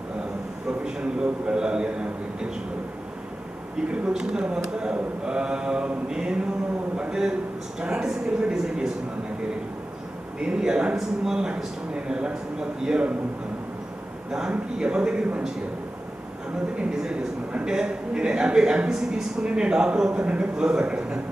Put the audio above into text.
ప్రొఫెషన్లోకి వెళ్ళాలి అనే ఒక ఇంటెన్షన్లో. ఇక్కడికి వచ్చిన తర్వాత నేను అంటే స్ట్రాటజికల్గా డిజైన్ చేసుకున్నాను నా కెరీర్. నేను ఎలాంటి సినిమాలు నాకు ఇష్టం, నేను ఎలాంటి సినిమాలు తీయాలనుకుంటున్నాను, దానికి ఎవరి దగ్గర పని చేయాలి అన్నది నేను డిజైన్ చేసుకున్నాను. అంటే నేను ఎంపీసీ తీసుకుని నేను డాక్టర్ అవుతానంటే కుదరదు అక్కడ.